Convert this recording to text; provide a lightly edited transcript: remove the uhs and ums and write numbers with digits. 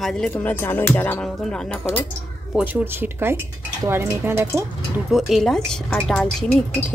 ভাজলে তোমরা জানোই যারা আমার মতন রান্না করো প্রচুর ছিটকায়। তো আর আমি এখানে দেখো দুটো এলাচ আর ডালচিনি একটু।